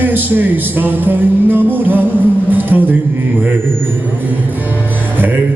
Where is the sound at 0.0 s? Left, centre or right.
Right.